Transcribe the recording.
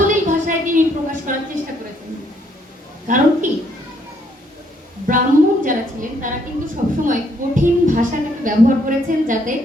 ভাষায় তিনি প্রকাশ করার চেষ্টা করেছেন। কারণ কি, ব্রাহ্মণ যারা ছিলেন তারা কিন্তু সবসময় কঠিন ভাষাটাকে ব্যবহার করেছেন যাতে।